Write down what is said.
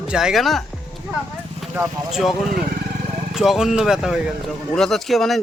জায়গা না জঘন্য জঘন্য ব্যথা হয়ে গেছে। জঘন্য। ওরা তো আজকে মানে।